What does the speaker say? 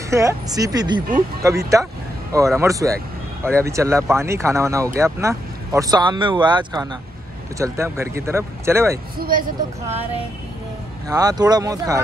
CP Deepu, कविता और अमर swag. और अभी चल रहा है पानी, खाना वाना हो गया अपना, और शाम में हुआ है आज खाना। तो चलते हैं अब घर की तरफ। चले भाई? सुबह से तो खा रहे हैं, पी रहे हैं। हाँ थोड़ा बहुत खा।